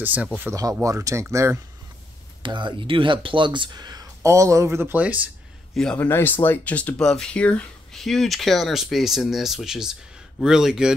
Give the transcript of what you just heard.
It's simple for the hot water tank there. You do have plugs all over the place. You have a nice light just above here. Huge counter space in this, which is really good.